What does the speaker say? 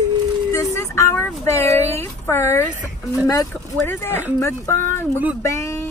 This is our very first what is it? Mukbang? Mukbang.